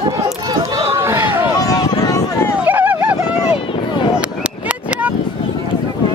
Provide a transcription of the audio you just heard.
Good job.